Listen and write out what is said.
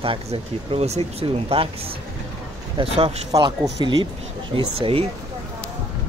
Táxi aqui. Pra você que precisa de um táxi, é só falar com o Felipe, esse aí.